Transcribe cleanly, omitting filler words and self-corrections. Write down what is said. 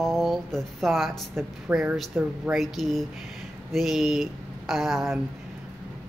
All the thoughts, the prayers, the Reiki, the